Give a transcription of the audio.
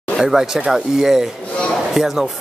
Everybody check out EA. He has no.